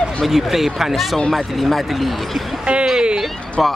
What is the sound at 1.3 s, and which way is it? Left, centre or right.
Speech, centre.